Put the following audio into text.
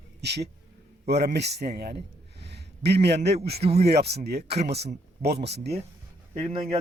İşi. Öğrenmek isteyen yani. Bilmeyen de üslubuyla yapsın diye, kırmasın, bozmasın diye. Elimden geldiği.